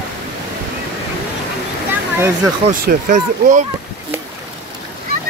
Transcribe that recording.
איזה חושך, איזה...